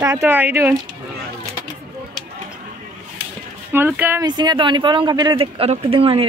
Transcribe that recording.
Tato aidun? Ngolukké Misingé Donyi Polom kapila odok kídíng mani.